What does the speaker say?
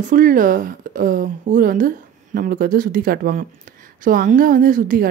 Full ஊரை வந்து நம்மளுக்கு வந்து சுற்றி காட்டுவாங்க. ஸோ அங்கே வந்து சுற்றி.